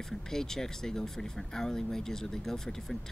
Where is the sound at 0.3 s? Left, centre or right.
Centre.